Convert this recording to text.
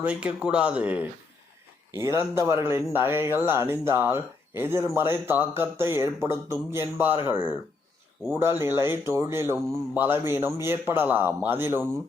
வைக்கக்கூடாது. இறந்தவர்களின் நகைகள் அணிந்தால் எதிர்மறை தாக்கத்தை ஏற்படுத்தும் என்பார்கள். உடல்நிலை, தொழிலிலும் பலவீனம் ஏற்படலாம். அதிலும்.